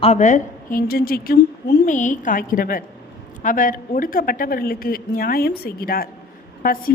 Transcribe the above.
அவர் என்றென்றைக்கும் உண்மையை காக்கிறவர். அவர் ஒடுக்கப்பட்டவர்களுக்கு நியாயம் செய்கிறார். பசி.